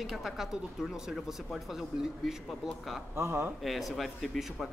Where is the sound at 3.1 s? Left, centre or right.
Right.